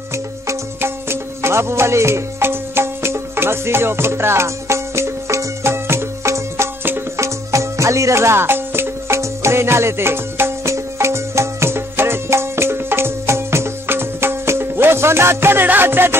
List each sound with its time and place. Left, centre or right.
0.1 s music: right